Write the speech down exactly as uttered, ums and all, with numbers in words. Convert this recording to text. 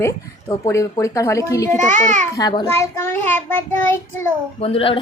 তো পরীক্ষার হলে কি লিখিত পরীক্ষা? হ্যাঁ, বলো। কালকে আমার হ্যাপি বার্থডে হয়েছিল। বন্ধুরা।